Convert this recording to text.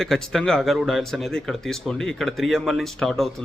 ఖచ్చితంగా agarwood oils అనేది ఇక్కడ తీసుకోండి. ఇక్కడ 3 ml నుంచి స్టార్ట్ అవుతుంది.